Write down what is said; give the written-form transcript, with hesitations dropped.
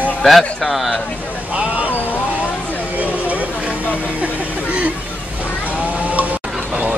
Bath time. Oh,